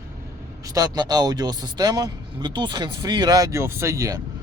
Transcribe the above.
Штатна аудіосистема, Bluetooth, hands-free, радіо, все є.